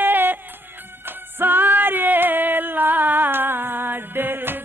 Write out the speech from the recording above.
सारे लाड।